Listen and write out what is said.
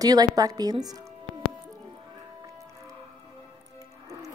Do you like black beans?